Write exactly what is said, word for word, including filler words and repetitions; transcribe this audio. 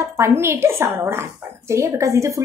பண்ணிட்டு செவனோட ஆட் பண்ணணும், சரியா? Because இது.